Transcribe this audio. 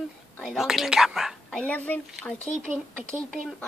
I love Look at the camera. I love him. I keep him. I keep him.